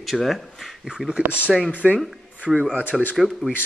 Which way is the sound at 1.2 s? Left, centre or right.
Right.